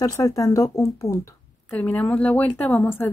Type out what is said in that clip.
Estar saltando un punto. Terminamos la vuelta, vamos a